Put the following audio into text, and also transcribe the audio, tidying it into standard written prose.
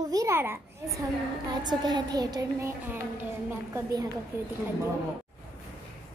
वीरारा। हम आ चुके हैं थिएटर में एंड मैं आपको अभी यहाँ का व्यू दिखाती हूँ।